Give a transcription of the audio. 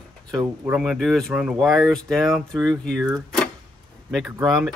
So what I'm going to do is run the wires down through here, make a grommet.